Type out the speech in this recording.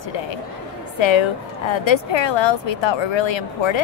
Today. So those parallels we thought were really important.